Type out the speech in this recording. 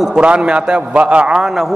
कुरान में आता है वअआनहु।